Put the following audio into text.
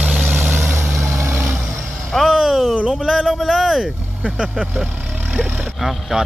เออ ลงไปเลย ลงไปเลย เอาจอด